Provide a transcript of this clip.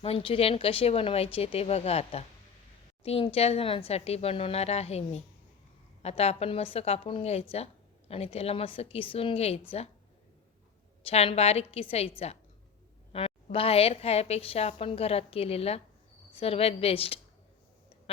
Manchurian कसे बनवायचे ते बघा आता. 3-4 जणांसाठी बनवणार आहे मी. आता आपण मस्त कापून घ्यायचा आणि त्याला मस्त किसून घ्यायचा, छान बारीक किसायचा. बाहेर खायापेक्षा आपण घरात केलेला सर्वात बेस्ट.